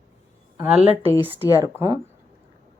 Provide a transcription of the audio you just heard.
நல்ல டேஸ்டியாக இருக்கும்.